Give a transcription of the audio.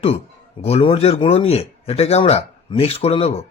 একটু গোলমরিচের গুঁড়ো নিয়ে এটাকে আমরা মিক্স করে নেব।